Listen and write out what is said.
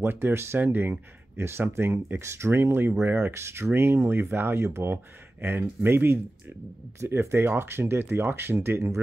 What they're sending is something extremely rare, extremely valuable, and maybe if they auctioned it, the auction didn't